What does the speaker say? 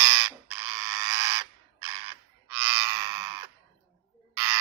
(no speech)